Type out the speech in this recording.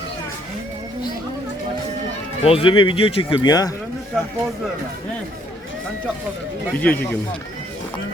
Poz vermiyor, video çekiyorum ya. Sen poz verme. Sen çatladın. Video çekiyorum.